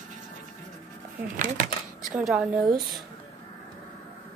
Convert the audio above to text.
Just gonna draw a nose.